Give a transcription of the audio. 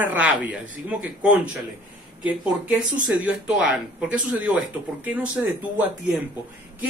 Rabia, así como que cónchale, que ¿por qué sucedió esto antes? ¿Por qué sucedió esto? ¿Por qué no se detuvo a tiempo?